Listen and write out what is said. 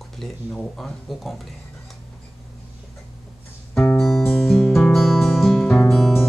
Couplet numéro 1 au complet.